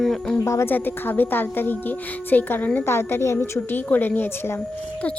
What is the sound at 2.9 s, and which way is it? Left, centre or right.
Speech, left.